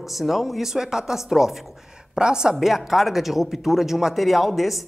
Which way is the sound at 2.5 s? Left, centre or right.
Centre.